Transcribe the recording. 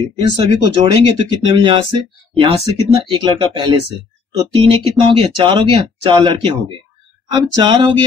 इन सभी को जोड़ेंगे तो कितने मिले यहाँ से कितना, एक लड़का पहले से, तो 3 1 कितना हो गया, 4 हो गया, 4 लड़के हो गए। अब 4 हो गए।